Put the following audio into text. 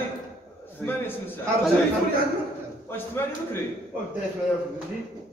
8 ساعة. واش 8 بكري؟ وبدا 8 بكري.